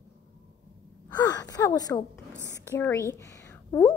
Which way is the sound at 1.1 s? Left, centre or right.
Centre.